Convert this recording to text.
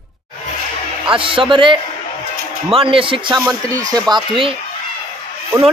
आज सवेरे माननीय शिक्षा मंत्री से बात हुई। उन्होंने।